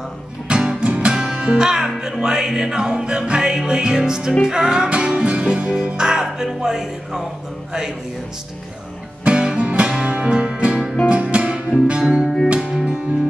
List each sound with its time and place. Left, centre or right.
0.5 s music: centre
9.2 s music: centre
12.5 s music: centre